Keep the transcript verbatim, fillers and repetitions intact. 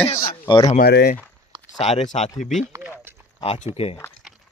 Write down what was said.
और हमारे सारे साथी भी आ चुके हैं।